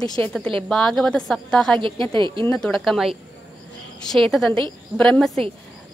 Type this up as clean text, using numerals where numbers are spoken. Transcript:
ക്ഷേത്രത്തിലെ ഭാഗവത സപ്താഹ യജ്ഞത്തിന് ഇന്ന് തുടക്കമായി. ക്ഷേത്രതന്ത്രി ബ്രഹ്മശ്രീ